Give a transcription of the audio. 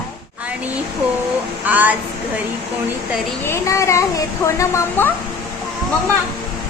आणि हो, आज घरी कोणीतरी येणार आहे, हो ना मम्मा? मम्मा.